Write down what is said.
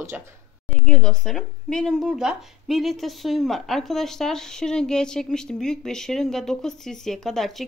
Olacak. Sevgili dostlarım, benim burada 1 litre suyum var. Arkadaşlar, şırıngaya çekmiştim. Büyük bir şırınga 9 cc'ye kadar.